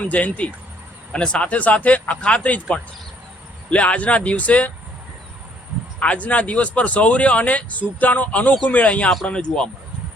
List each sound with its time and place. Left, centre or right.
0.0 s speech: left
6.0 s speech: left